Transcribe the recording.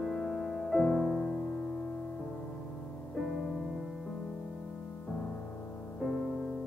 (no speech)